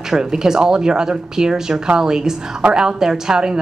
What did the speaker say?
True, because all of your other peers, your colleagues, are out there touting.